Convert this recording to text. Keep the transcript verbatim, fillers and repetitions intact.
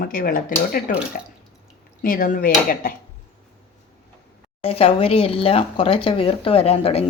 നമുക്ക് ഈ വെള്ളത്തിലോട്ട് ഇട്ട് കൊടുക്കാം. ഇനി ഇതൊന്ന് വേകട്ടെ. ചവ്വരി എല്ലാം കുറേശ്ശെ വീർത്ത് വരാൻ തുടങ്ങി.